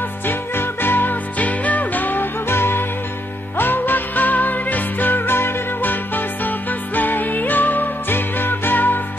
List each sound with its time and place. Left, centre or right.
0.3 s music: left
1.4 s music: left
2.5 s music: left